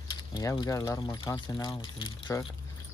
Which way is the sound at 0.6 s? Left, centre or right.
Centre.